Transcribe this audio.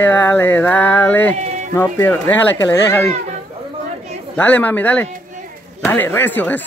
Dale, dale. No pierdas. Déjala que le dé, Javi. Dale, mami, dale. Dale, recio.